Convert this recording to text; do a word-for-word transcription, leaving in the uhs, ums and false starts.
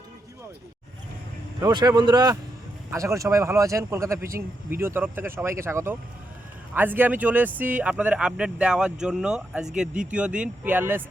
নমস্কার বন্ধুরা, আশা করি সবাই ভালো আছেন। কলকাতা ফিশিং ভিডিও তরফ থেকে সবাইকে স্বাগত। আজকে আমি চলে এসেছি আপনাদের আপডেট দেওয়ার জন্য। আজকে দ্বিতীয় দিন পিয়ারলেস।